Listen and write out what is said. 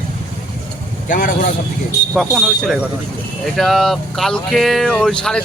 Camera ঘোরা সব দিকে। কখন হয়েছিল এই ঘটনা? এটা কালকে ওই সাড়ে